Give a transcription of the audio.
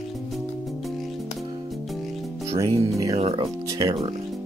Dream Mirror of Terror.